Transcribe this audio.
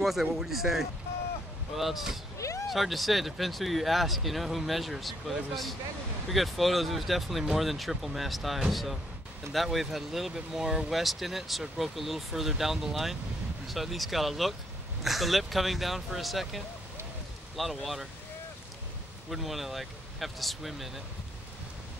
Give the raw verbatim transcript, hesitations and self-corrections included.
Was it? What would you say? Well, it's, it's hard to say. It depends who you ask, you know, who measures. But it was, we got photos. It was definitely more than triple mast high. So, and that wave had a little bit more west in it, so it broke a little further down the line. So I at least got a look. The lip coming down for a second. A lot of water. Wouldn't want to like have to swim in it.